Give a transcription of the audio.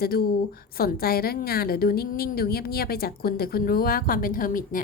จะดูสนใจเรื่องงานหรือดูนิ่งๆ ดูเงียบๆไปจากคุณ แต่คุณรู้ว่าความเป็น Hermit เนี่ย